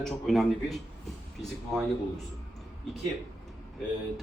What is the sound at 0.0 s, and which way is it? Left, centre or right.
A man's voice, centre.